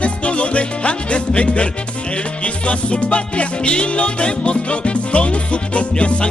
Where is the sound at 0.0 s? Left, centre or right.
Left.